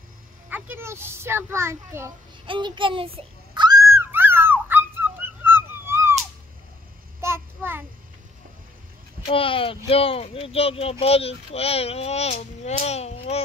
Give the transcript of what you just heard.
I'm gonna jump on this, and you're gonna say, "Oh no! I'm jumping on it!" That's one. Oh, don't jump on this plane. Oh, no.